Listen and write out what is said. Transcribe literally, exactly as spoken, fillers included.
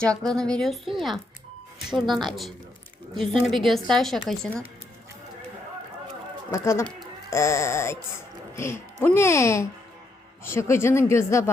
Sıcaklığını veriyorsun ya. Şuradan aç. Yüzünü bir göster şakacının. Bakalım. Evet. Bu ne? Şakacının gözüne bak.